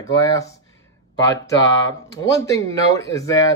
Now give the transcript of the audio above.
Glass. But one thing to note is that